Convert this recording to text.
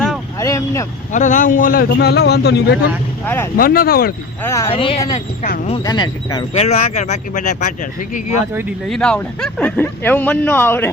અરે એમને. અરે ના, હું હલાવ, તમે હલાવો, વાંધો નહીં, બેઠો. અરે. મન નથી આવડતી. અરે, હું તને શીખવાડું. પેલો આગળ, બાકી બધા પાછળ. શીખી ગયો? હા, જોઈ દી લે, ઈ ના આવડે. એવું મન નો આવડે.